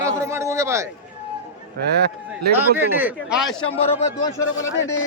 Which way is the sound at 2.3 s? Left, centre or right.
Centre.